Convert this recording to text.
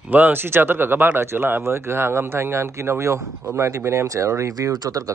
Vâng, xin chào tất cả các bác đã trở lại với cửa hàng âm thanh Ankin Audio. Hôm nay thì bên em sẽ review cho tất cả.